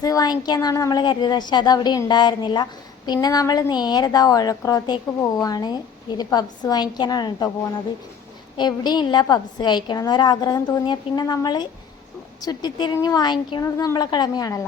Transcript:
വാങ്ങിക്കാമെന്നാണ് നമ്മൾ കരുതിയത്, പക്ഷെ അത് അവിടെ ഉണ്ടായിരുന്നില്ല. പിന്നെ നമ്മൾ നേരെ ദാ ഒഴക്രോത്തേക്ക് പോവുകയാണ്. ഇത് പബ്സ് വാങ്ങിക്കാനാണ് കേട്ടോ പോകുന്നത്. എവിടെയില്ല പബ്സ് കഴിക്കണം എന്നൊരാഗ്രഹം തോന്നിയാൽ പിന്നെ നമ്മൾ ചുറ്റിത്തിരിഞ്ഞ് വാങ്ങിക്കണത് നമ്മളെ കടമയാണല്ലോ.